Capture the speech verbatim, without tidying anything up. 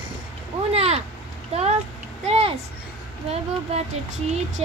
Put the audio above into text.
Una, dos, tres. Huevo, butter, cheese.